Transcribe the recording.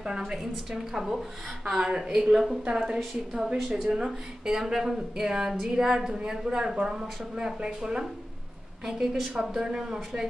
কারণ আমরা ইনস্ট্যান্ট খাবো আর এগুলো খুব তাড়াতাড়ি সিদ্ধ হবে, সেজন্য এই আমরা এখন জিরা আর ধনিয়ার গুঁড়ো আর গরম মশলাগুলো অ্যাপ্লাই করলাম। একে একে সব ধরনের মশলা।